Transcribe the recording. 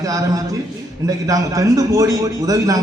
ஆரம்பிச்சு இன்றைக்கு நாங்கள் 2 கோடி உதவி நாங்கள்.